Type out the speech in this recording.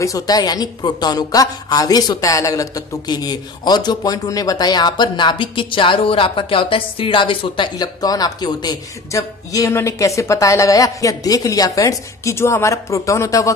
होता है, यानी प्रोटॉनों का आवेश होता है अलग अलग तत्वों के लिए। और जो पॉइंट उन्होंने बताया यहाँ पर, नाभिक के चारों ओर आपका क्या होता है, ऋण आवेश होता है, इलेक्ट्रॉन आपके होते हैं। जब ये उन्होंने कैसे पता लगाया या देख लिया फ्रेंड्स कि जो हमारा प्रोटॉन होता है वह